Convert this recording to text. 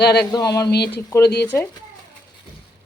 আর একদম আমার মেয়ে ঠিক করে দিয়েছে।